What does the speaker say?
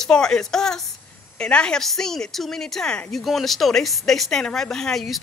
Far as us, and I have seen it too many times. You go in the store, they standing right behind you. You